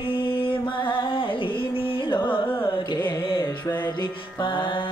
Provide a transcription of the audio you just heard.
Malini Lokeshwari.